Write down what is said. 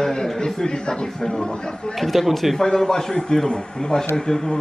Eu sei o que tá acontecendo, Batata. O que que tá acontecendo? O FIFA ainda não baixou inteiro, mano. Quando baixar inteiro que eu vou.